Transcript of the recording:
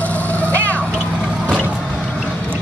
Now!